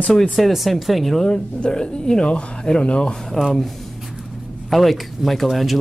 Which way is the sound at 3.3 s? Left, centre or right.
Centre.